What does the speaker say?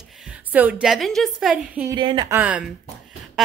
So Devin just fed Hayden.